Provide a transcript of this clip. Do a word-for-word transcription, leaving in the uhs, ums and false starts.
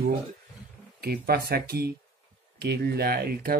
Que pasa aquí, que la, el cable.